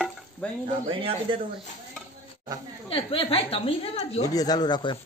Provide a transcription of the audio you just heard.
બહેણી આપી દે તો. ભાઈ તમે રહેવા દ્યો. વિડીયો ચાલુ રાખો એમ.